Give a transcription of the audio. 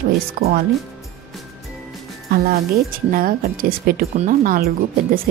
వేసుకోవాలి. అలాగే చిన్నగా కట్ చేసి పెట్టుకున్న 4 పెద్ద